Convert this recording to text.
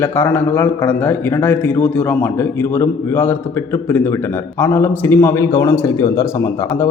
சில காரணங்களால் கடந்த 2021ஆம் ஆண்டு இருவரும் விவாகரத்து பெற்று பிரிந்துவிட்டனர். ஆனாலும் சினிமாவில் கவனம் செலுத்தி வந்தார் சமந்தா. அந்த